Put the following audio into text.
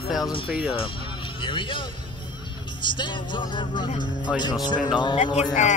1,000 feet up. Here we go. Stand tall, brother. Oh, he's gonna spin all the way down.